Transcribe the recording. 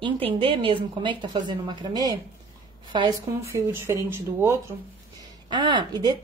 Entender mesmo como é que tá fazendo o macramê, faz com um fio diferente do outro. Ah, e detalhe.